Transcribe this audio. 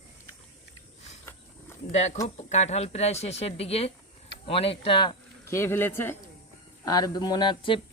দেখো কাঁঠাল প্রায় শেষের দিকে, অনেকটা খেয়ে ফেলেছে, আর মনে হচ্ছে।